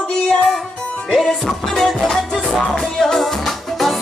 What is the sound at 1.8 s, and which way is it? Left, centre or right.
Music, centre.